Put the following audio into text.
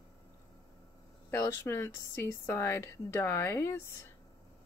Embellishment Seaside Dies.